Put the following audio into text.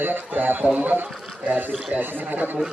ครับจ่าปองครับ80 85ครับ